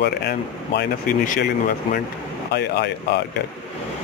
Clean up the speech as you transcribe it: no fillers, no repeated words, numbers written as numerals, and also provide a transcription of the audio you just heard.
N minus initial investment IIR।